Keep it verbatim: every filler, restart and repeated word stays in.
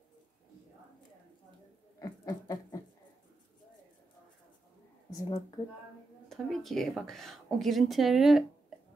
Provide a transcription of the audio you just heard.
Does it look good? Tabii ki bak, o girintileri.